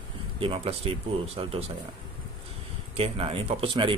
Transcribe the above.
15.000 saldo saya. Oke, nah ini 49.000.